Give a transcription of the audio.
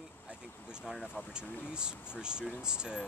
I think there's not enough opportunities for students to